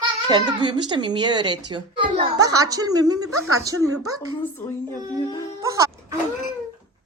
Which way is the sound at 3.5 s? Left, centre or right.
Centre.